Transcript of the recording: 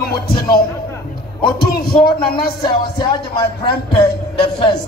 Te no, Otumfoɔ Nana Sir Osei Agyeman Prempeh the First.